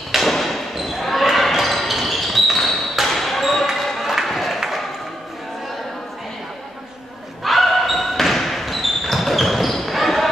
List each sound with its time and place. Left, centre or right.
0.1 s basketball bounce: centre
3.7 s a sound: centre
7.4 s basketball bounce: centre